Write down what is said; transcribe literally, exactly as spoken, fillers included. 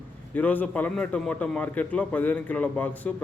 ఈరోజు పలమనేరు టమోటా మార్కెట్లో పదిహేను కిలోల బాక్సు.